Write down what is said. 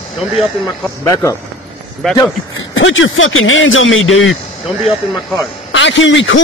Don't be up in my car. Back up. Back up. Put your fucking hands on me, dude. Don't be up in my car. I can record.